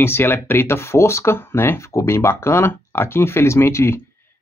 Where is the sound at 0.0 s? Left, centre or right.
Left.